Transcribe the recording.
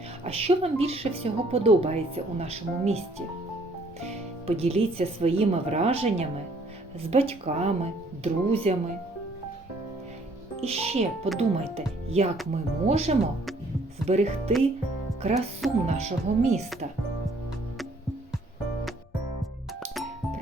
А що вам більше всього подобається у нашому місті? Поділіться своїми враженнями з батьками, друзями. І ще подумайте, як ми можемо зберегти красу нашого міста.